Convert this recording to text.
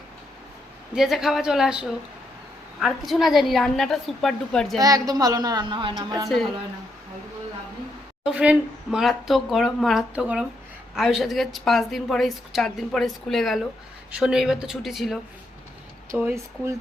যে যা খাওয়া চলে আসো। আর কিছু না জানি, রান্নাটা সুপার ডুপার জানি। একদম ভালো না, রান্না হয় না, আমার রান্না ভালো হয় না। তো ফ্রেন্ড, মারাত্মক গরম, মারাত্মক গরম। আয়ুষ আজকে 5 দিন পরে, 4 দিন পরে স্কুলে গেল। শনি রবিবার তো ছুটি ছিল, তো স্কুল।